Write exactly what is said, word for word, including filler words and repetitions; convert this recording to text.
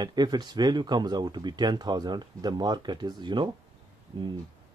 And if its value comes out to be ten thousand, the market is, you know, mm,